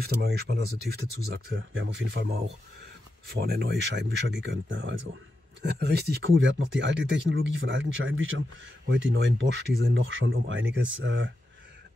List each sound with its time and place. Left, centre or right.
0.0 s speech: right
3.3 s speech: right